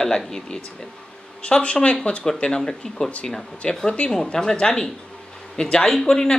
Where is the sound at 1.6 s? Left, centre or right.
Left.